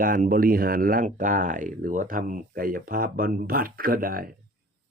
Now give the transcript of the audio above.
การบริหารร่างกาย หรือว่าทำกายภาพบำบัดก็ได้